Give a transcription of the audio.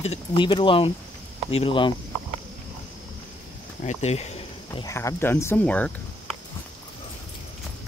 Leave it alone. Leave it alone. All right, they have done some work.